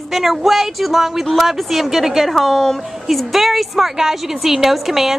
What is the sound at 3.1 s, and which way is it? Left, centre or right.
A woman's voice, centre.